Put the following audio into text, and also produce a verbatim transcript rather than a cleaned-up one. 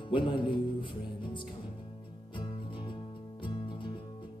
When my new friends come.